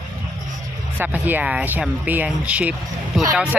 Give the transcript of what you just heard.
สัพยาแชมเปี้ยนชิพ